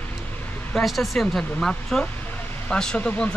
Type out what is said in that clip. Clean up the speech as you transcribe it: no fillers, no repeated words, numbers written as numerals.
প্রাইসটা সেম থাকবে, মাত্র 550।